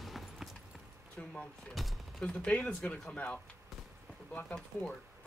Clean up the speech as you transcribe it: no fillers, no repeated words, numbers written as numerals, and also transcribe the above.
2 months, yeah. Because the beta's gonna come out for Black Ops 4.